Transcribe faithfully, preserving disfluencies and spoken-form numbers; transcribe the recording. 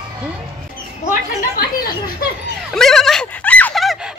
बहुत ठंडा पानी लग रहा है।